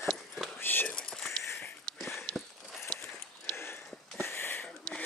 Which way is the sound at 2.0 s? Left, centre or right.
Centre.